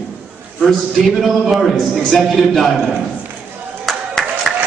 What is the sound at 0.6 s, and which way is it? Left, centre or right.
A man's voice, centre.